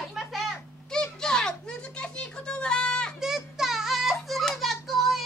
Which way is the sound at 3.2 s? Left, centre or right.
Centre.